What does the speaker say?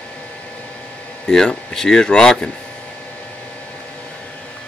Yeah, she is rocking.